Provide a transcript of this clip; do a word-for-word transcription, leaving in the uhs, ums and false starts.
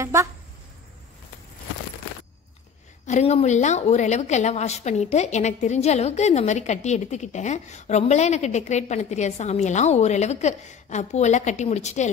பா. அருங்கம்புல்லாம் ஓரளவுக்கு எல்லாம் வாஷ் பண்ணிட்டு எனக்கு தெரிஞ்ச அளவுக்கு இந்த மாதிரி கட்டி எடுத்துக்கிட்டேன். ரொம்பலாம் எனக்கு டெக்கரேட் பண்ண தெரியாது சாமியெல்லாம். ஓரளவுக்கு பூவெல்லாம் கட்டி முடிச்சுட்டு.